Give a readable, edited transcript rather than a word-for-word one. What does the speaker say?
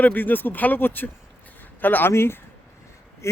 Business খুব ভালো করছে, তাহলে আমি।